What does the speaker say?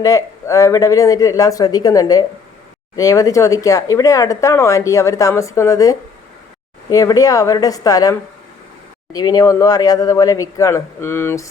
വിടവിൽ നിന്നിട്ട് എല്ലാം ശ്രദ്ധിക്കുന്നുണ്ട്. രേവതി ചോദിക്കുക, ഇവിടെ അടുത്താണോ ആൻറ്റി അവർ താമസിക്കുന്നത്? എവിടെയാ അവരുടെ സ്ഥലം? ആൻറ്റി പിന്നെ ഒന്നും അറിയാത്തതുപോലെ വിൽക്കുകയാണ്.